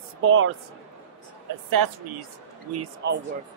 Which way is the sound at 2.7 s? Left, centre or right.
Right.